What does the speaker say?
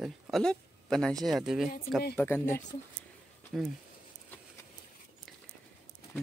Olop banaise yate bi, bagan te.